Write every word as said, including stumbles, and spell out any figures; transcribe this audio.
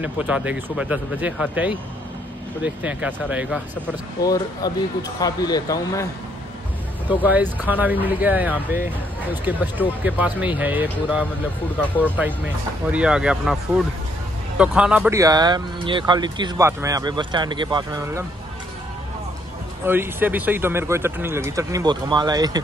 पहुंचा देगी सुबह दस बजे हत्याई। तो देखते हैं कैसा रहेगा सफ़र। और अभी कुछ खा पी लेता हूँ मैं। तो गाइस खाना भी मिल गया है यहाँ पे, उसके बस स्टॉप के पास में ही है ये पूरा, मतलब फूड का कोर्ट टाइप में। और ये आ गया अपना फूड। तो खाना बढ़िया है ये, खाली तीस बात में यहाँ पे बस स्टैंड के पास में मतलब। और इससे भी सही तो मेरे को चटनी लगी, चटनी बहुत कमाल है।